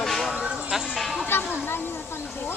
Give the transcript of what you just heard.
ฮะ จำผมได้ใช่ไหมตอนโค้